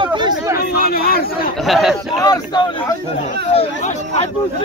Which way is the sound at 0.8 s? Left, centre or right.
Left.